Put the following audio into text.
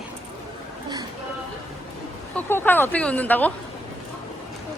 후쿠오카는 어떻게 웃는다고?